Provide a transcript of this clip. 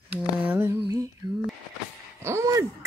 Oh my.